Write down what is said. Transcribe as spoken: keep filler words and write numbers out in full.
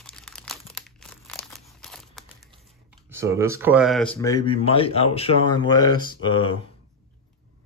So this class maybe might outshine last uh,